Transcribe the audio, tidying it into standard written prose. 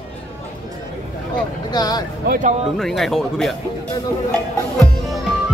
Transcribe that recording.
Đúng là những ngày hội quý vị ạ.